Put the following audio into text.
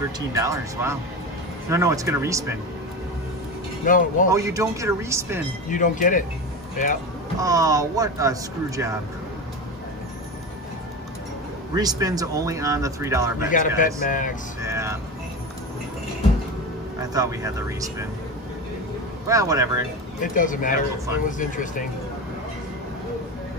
$13, wow. No, it's gonna respin. No, it won't. Oh, you don't get a respin. You don't get it. Yeah. Oh, what a screw job. Respins only on the $3 bets, You got to bet max. Yeah. I thought we had the respin. Well, whatever. It doesn't matter. It was interesting.